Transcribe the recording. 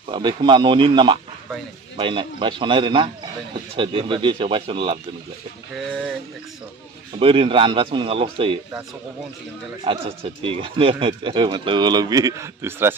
बेखौ मा न'नि नामा? बायनाय बायस'नाय ओरैना? अच्छा दे, ओमफ्राय बेसेयाव बायस'ना लाबोदों नोंलाय? बेखौ 100। ओमफ्राय ओरैनो रानबासो नोंहा लस जायो? दा सकआव बनसिगोन बेलासि। अच्छा अच्छा, ठीक है। मतलब वो लोग भी दूसरा।